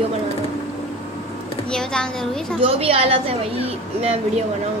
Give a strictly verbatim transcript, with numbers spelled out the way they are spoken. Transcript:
बना रहा हूँ। ये बताना ज़रूरी था। जो भी हालत है भाई, मैं वीडियो बनाऊँ।